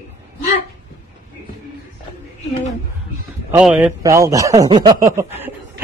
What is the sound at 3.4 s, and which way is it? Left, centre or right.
A man's voice, centre.